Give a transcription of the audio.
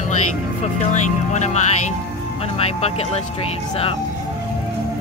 Like fulfilling one of my bucket list dreams. So.